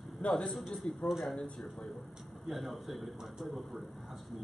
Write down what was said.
No, this would just be programmed into your playbook. Yeah, no, I'm saying, but if my playbook were to ask me